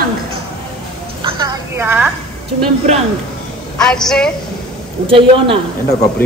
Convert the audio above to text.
Yeah. Tumemprank. Aje? Utaiona. Enda kwa.